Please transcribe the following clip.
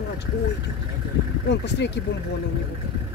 Ой, идет. Вон, посмотри, какие бомбоны у него.